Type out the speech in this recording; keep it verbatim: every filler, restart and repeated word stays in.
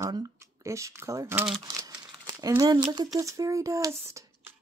Brown-ish color. Oh. And then look at this fairy dust.